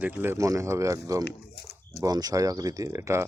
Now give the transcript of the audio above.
দেখলে মনে হবে একদম বনসাই আকৃতির। এটা।